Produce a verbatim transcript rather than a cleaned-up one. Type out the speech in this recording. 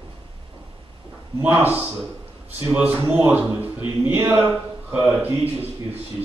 Масса всевозможных примеров хаотических систем.